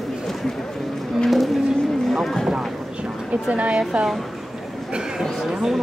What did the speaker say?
Oh my god, what a shot. It's an IFL.